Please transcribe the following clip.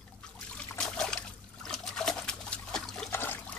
(no speech)